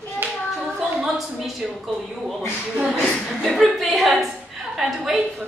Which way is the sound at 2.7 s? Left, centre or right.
Centre.